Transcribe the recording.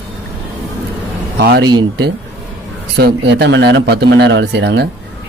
6 into, so எத்தனை மணி நேரம்? 10 மணி நேரம் வேலை செய்கிறாங்க.